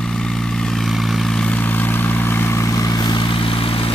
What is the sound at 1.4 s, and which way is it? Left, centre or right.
Vehicle, left.